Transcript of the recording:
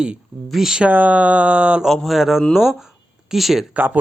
বিশাল অভয়ারণ্য কিসের? কাপড়।